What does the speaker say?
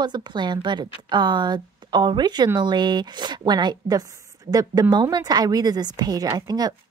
Was a plan, but originally when the moment I read this page, I think.